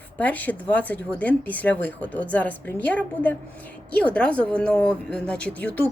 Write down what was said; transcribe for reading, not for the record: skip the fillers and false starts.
В перші 20 годин після виходу. От зараз прем'єра буде, і одразу воно, значить, YouTube.